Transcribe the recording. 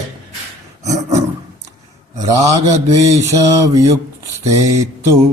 રાગદ્વેષ વિયુક્તે તુ.